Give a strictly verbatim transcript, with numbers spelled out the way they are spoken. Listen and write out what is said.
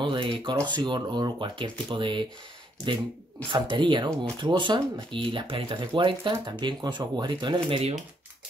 De Kroxigor o cualquier tipo de, de infantería, ¿no? Monstruosa. Aquí las peanitas de cuarenta, también con su agujerito en el medio.